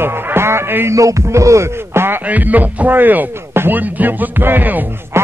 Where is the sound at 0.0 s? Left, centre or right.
Right.